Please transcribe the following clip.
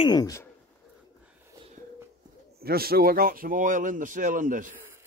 Just so I got some oil in the cylinders.